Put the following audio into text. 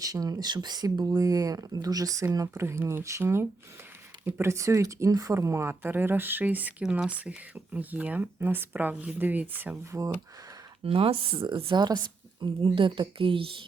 Щоб всі були дуже сильно пригнічені. І працюють інформатори рашистські, у нас їх є. Насправді, дивіться, в нас зараз буде такий.